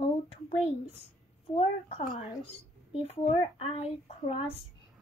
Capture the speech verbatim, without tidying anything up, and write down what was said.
Both ways, four cars before I cross.